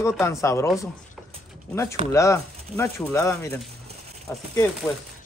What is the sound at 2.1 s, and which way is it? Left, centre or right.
Speech, centre.